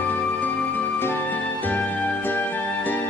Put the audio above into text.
(no speech)